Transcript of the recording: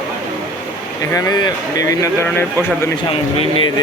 এখানে বিভিন্ন ধরনের প্রসাধনী সামগ্রী মেয়েদের।